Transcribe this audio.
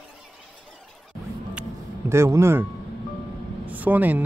네, 오늘 수원에 있는